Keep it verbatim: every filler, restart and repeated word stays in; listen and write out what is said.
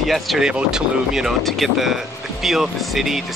Yesterday about Tulum, you know, to get the, the feel of the city, to